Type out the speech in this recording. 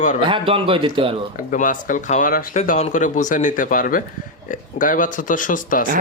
পারবে? হ্যাঁ, দহন করে দিতে পারবো। একদম আজকাল খামার আসলে দহন করে বুঝে নিতে পারবে। গাই বাচ্চা তো সুস্থ আছে।